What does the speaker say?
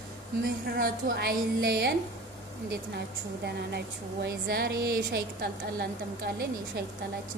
ምህረቱ አይለየን። እንዴት ናችሁ? ደህና ናችሁ ወይ? ዛሬ የሻይ ቅጠል ጠላ እንጠምቃለን። የሻይ ቅጠላችን